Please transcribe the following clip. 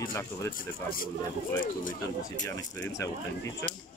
La căvăleții de cablul proiectului Târgu Sibian, Experiențe Autentice.